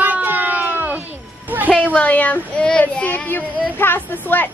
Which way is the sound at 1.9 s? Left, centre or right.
Centre.